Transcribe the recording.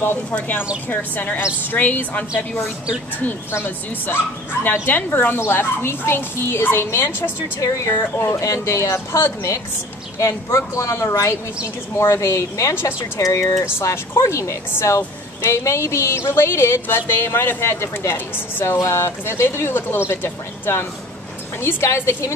Baldwin Park Animal Care Center as strays on February 13th from Azusa. Now Denver on the left, we think he is a Manchester Terrier and a pug mix, and Brooklyn on the right we think is more of a Manchester Terrier slash Corgi mix. So they may be related, but they might have had different daddies. So because they do look a little bit different. And these guys, they came